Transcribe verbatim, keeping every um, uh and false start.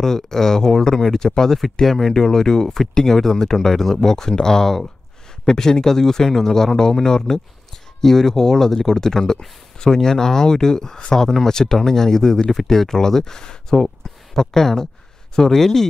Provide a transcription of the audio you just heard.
Holder മേടിച്ചപ്പോൾ അത് fit ചെയ്യാൻ വേണ്ടിയുള്ളൊരു fitting അവർ തന്നിട്ടുണ്ടായിരുന്നു ബോക്സിന്റെ ആ. പക്ഷേ എനിക്കത് യൂസ് ചെയ്യേണ്ടി വന്നു, കാരണം ഡോമിനോറിന് ഈ ഒരു ഹോൾ അതിൽ കൊടുത്തിട്ടുണ്ട്. സോ ഞാൻ ആ ഒരു സാധനം വെച്ചിട്ടാണ് ഞാൻ ഇത് ഇതിൽ ഫിറ്റ് ചെയ്തിട്ടുള്ളത്. സോ പക്കയാണ്. So really.